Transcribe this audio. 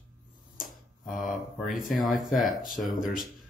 or anything like that. So there's